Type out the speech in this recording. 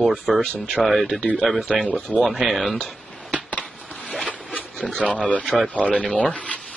Board first and try to do everything with one hand, since I don't have a tripod anymore.